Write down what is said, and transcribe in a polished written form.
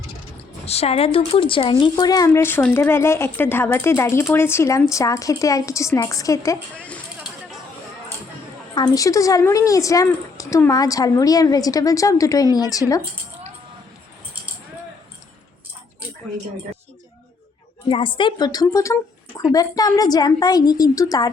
সারা দুপুর জার্নি করে আমরা সন্ধেবেলায় একটা ধাবাতে দাঁড়িয়ে পড়েছিলাম চা খেতে আর কিছু স্ন্যাক্স খেতে। আমি শুধু ঝালমুড়ি নিয়েছিলাম, কিন্তু মা ঝালমুড়ি আর ভেজিটেবল চপ দুটোই নিয়েছিল। রাস্তায় প্রথম প্রথম খুব একটা আমরা জ্যাম পাইনি, কিন্তু তার।